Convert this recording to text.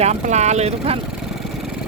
ยามปลาเลยทุกท่าน